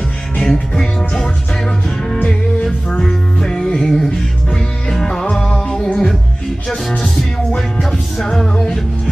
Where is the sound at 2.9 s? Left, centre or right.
Centre.